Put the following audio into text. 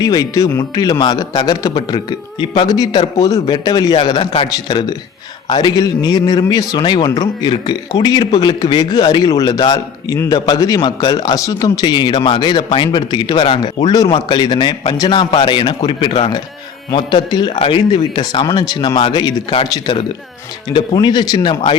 வைத்து முற்றிலுமாக தகர்க்கப்பட்டிருக்கு. இப்பகுதி தற்போது வெட்டவெளியாக தான் காட்சி தருது. அருகில் நீர் நிரம்பிய சுனை ஒன்றும் இருக்கு. குடியிருப்புகளுக்கு வெகு அருகில் உள்ளதால் இந்த பகுதி மக்கள் அசுத்தம் செய்யும் இடமாக இதை பயன்படுத்திக்கிட்டு வராங்க. உள்ளூர் மக்கள் இதனை பஞ்சனாம்பாறை என குறிப்பிடுறாங்க. மொத்தத்தில் அழிந்துவிட்ட சமண சின்னமாக இது காட்சி தருது. இந்த புனித சின்னம்.